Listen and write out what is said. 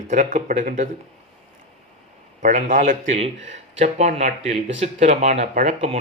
திறக்கப்படுகின்றது. பழங்காலத்தில் ஜப்பான் நாட்டில் விசித்திரமான பழக்கம்.